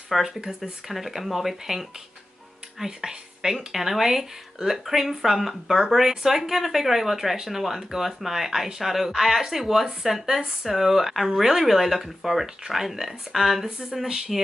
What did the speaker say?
First, because this is kind of like a mauvey pink, I think anyway, lip cream from Burberry, so I can kind of figure out what direction I want to go with my eyeshadow. I actually was sent this, so I'm really, really looking forward to trying this. And this is in the shade